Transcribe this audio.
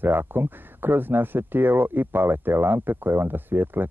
Zrakom kroz naše tijelo i pale te lampe koje onda svijetle.